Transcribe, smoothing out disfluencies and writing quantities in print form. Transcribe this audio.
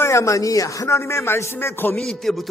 야만이 하나님의 말씀의 검이 이때부터.